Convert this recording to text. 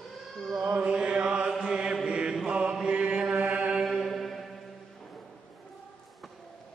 Gloria tibi, Domine.